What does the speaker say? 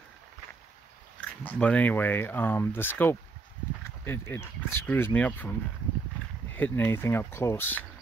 But anyway, the scope, it screws me up from hitting anything up close.